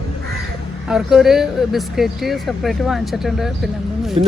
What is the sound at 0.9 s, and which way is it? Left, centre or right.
Speech, centre.